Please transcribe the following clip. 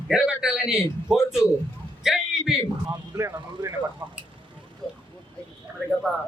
నిలబెట్టాలని కోరుతూ జై భీమ్. మరి గత